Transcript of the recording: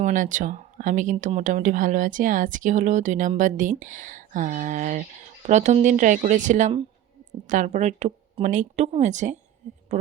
কেমন আছো? আমি কিন্তু মোটামুটি ভালো আছি। আজকে হলো 2 নাম্বার দিন। আর প্রথম দিন ট্রাই করেছিলাম, তারপর একটু কমেছে।